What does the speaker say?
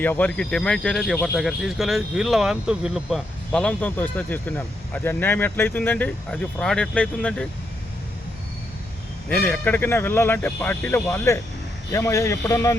ఎవరికి డిమాండ్ చేయలేదు, ఎవరి దగ్గర తీసుకోలేదు. వీళ్ళ వంతు వీళ్ళు బలంతో వస్తే తీసుకున్నాను. అది అన్యాయం ఎట్లయితుందండి? అది ఫ్రాడ్ ఎట్లయితుందండి? నేను ఎక్కడికైనా వెళ్ళాలంటే పార్టీలో వాళ్ళే ఏమయ్యా ఎప్పుడన్నా.